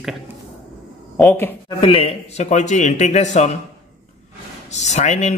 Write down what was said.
Okay ପିଲେ, ସେ କହିଛି ଇଣ୍ଟିଗ୍ରେସନ୍ ସାଇନ୍।